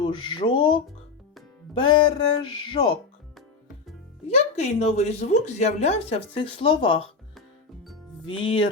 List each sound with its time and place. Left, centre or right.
0.0 s speech: centre
1.8 s speech: centre
4.3 s speech: left
8.4 s speech: centre